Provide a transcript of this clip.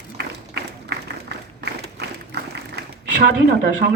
স্বাধীনতা।